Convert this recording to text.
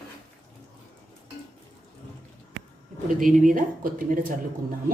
ఇప్పుడు దీని మీద కొత్తిమీర చల్లుకుందాము.